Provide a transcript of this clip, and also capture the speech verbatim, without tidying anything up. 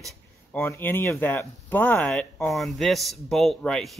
On any of that, but on this bolt right here.